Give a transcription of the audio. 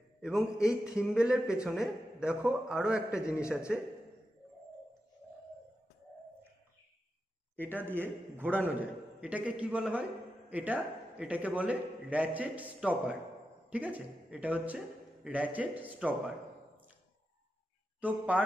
এবং এই থিম্বেলের পেছনে দেখো আরও একটা জিনিস আছে, এটা দিয়ে ঘোরানো যায়। এটাকে কি বলা হয়? এটাকে বলে র্যাচেট স্টপার, ঠিক আছে? এটা হচ্ছে র্যাচেট স্টপার। তো পার